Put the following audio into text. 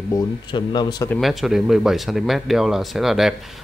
14.5 cm cho đến 17 cm đeo là sẽ là đẹp.